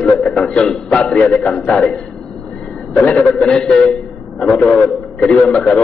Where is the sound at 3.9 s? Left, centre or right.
Centre.